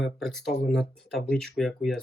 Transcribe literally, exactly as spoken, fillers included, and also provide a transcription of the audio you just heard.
Представлено табличку, яку я.